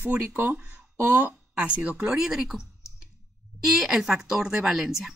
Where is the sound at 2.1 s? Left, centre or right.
Centre.